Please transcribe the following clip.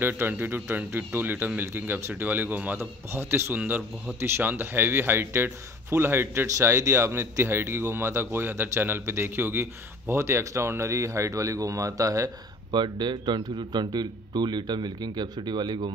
20 to 22 litre milking capacity वाली गौमाता, बहुत ही सुंदर, बहुत ही शांत, heavy heighted, full heighted. शायद ही आपने इतनी हाइट की गौमाता कोई अदर चैनल पे देखी होगी। बहुत ही extra ordinary height वाली गौमाता है। Per day 20 to 22 litre milking capacity वाली गौ।